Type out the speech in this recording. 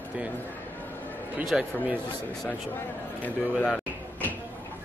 Pre-check for me is just an essential. Can't do it without it.